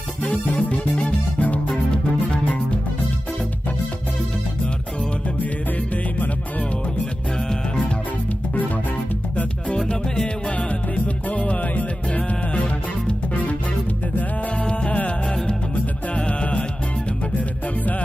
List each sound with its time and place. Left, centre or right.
0.2 s music: left
11.2 s music: left
16.3 s music: left